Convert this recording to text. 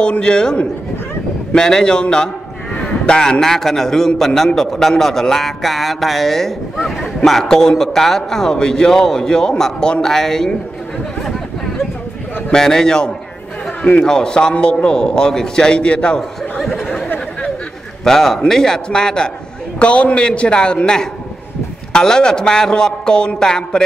នយើងមែនទេញោមណោះ? តែអាណាខណៈរឿងប៉ុណ្ណឹងទៅប្តឹងដល់តឡាការដែរ មកកូនបកើតអើវាយកមកបនឯងមែនទេញោម? អូសំមុខនោះឲ្យគេខ្ចីទៀតទៅ។ បាទ នេះអាត្មាថាកូនមានច្រើនណាស់។ ឥឡូវអាត្មារាប់កូនតាមព្រះ។